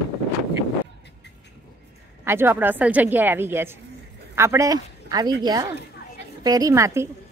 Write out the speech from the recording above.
આજે આપણે અસલ જગ્યાએ આવી ગયા છે. આપણે આવી ગયા ફેરીમાંથી.